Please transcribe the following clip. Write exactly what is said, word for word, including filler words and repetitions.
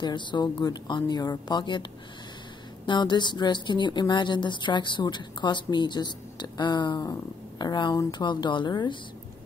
They're so good on your pocket. Now this dress, can you imagine this tracksuit cost me just uh, around twelve dollars.